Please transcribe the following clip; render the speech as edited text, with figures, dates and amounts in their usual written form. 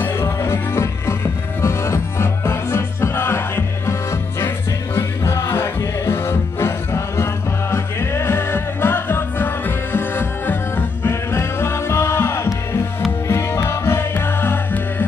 Zobaczysz nagie, dziewczynki nagie, każda na wagie ma to co wie. Byle łamanie i babę Jagę.